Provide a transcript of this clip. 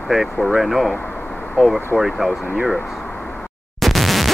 Pay for Renault over 40,000 euros.